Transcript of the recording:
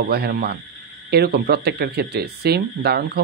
প্রবাহের মান। এরকম প্রত্যেকটার ক্ষেত্রে সেম ধারণ।